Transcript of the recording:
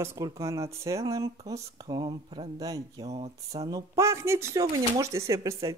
Поскольку она целым куском продается. Ну, пахнет все, вы не можете себе представить.